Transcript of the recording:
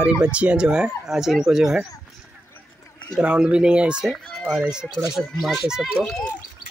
सारी बच्चियां जो है आज इनको जो है ग्राउंड भी नहीं है इसे, और ऐसे थोड़ा सा घुमा के सबको।